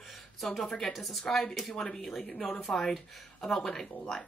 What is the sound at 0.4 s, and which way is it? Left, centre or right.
A woman's voice, centre.